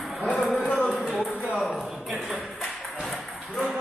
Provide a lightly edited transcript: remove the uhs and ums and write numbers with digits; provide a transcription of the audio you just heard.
내가 여기다가 어떻게 알아?